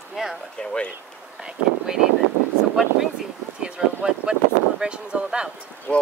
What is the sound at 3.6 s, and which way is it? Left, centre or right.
Speech, centre.